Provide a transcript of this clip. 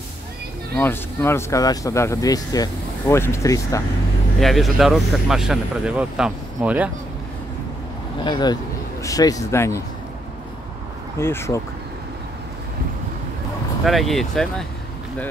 Можно сказать, что даже 280-300. Я вижу дорогу, как машины продают. Вот там море. Это 6 зданий. И шок. Дорогие цены.